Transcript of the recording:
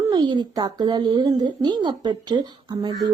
நுண்ணுயிரி தாக்குதலிலிருந்து நீங்க பெற்று அமைதி.